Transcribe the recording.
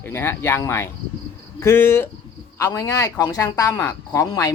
เห็นไหมฮะยางใหม่ คือเอาง่ายๆของช่างตั้มอ่ะของใหม่